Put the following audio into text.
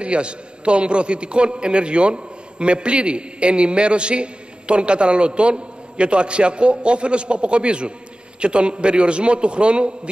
Των προωθητικών ενεργειών με πλήρη ενημέρωση των καταναλωτών για το αξιακό όφελος που αποκομίζουν και τον περιορισμό του χρόνου.